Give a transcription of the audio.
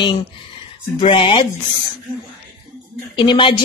Breads. Inimagine.